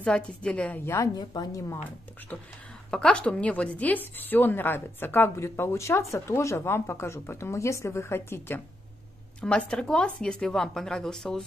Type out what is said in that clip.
Изделие, я не понимаю. Так что пока что мне вот здесь все нравится. Как будет получаться, тоже вам покажу. Поэтому, если вы хотите мастер-класс, если вам понравился узор,